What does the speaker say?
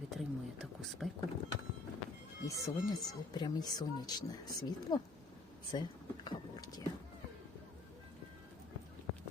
Витримує таку спеку і пряме сонячне світло, це хавортія.